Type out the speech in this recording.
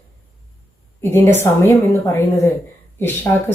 ഇതിന്റെ സമയം എന്ന് പറയുന്നത് ഇശാഖ്.